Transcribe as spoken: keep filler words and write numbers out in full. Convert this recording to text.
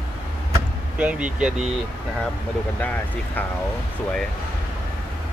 เครื่องดีเกียร์ดีนะครับ มาดูกันได้สีขาวสวย